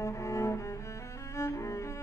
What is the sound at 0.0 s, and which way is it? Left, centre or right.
Cello, left.